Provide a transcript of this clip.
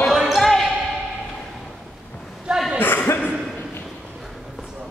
Break. Judges.